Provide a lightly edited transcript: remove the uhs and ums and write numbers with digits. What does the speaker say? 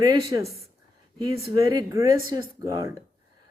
Gracious. He is very gracious God.